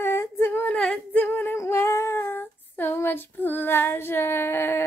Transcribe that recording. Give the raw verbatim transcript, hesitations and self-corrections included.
it, doing it, doing it well. So much pleasure.